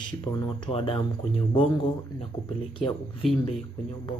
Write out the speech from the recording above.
Mshipa unaotoa damu kwenye ubongo na kupelekea uvimbe kwenye ubongo.